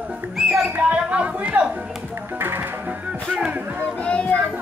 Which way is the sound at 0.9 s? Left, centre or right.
Right.